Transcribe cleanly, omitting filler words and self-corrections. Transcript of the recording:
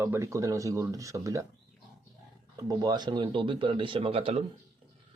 Babalik ko na lang siguro dito sa kabila. Babawasan ko yung tubig para di siya makatalon.